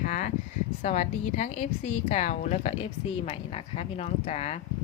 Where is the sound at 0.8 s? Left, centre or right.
Left.